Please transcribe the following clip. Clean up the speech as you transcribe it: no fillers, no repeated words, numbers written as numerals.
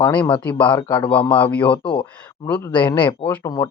પાણીમાંથી બહાર કાઢવામાં આવ્યો હતો. મૃતદેહને પોસ્ટમોર્ટમ.